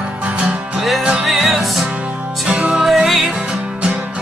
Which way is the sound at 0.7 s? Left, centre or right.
Centre.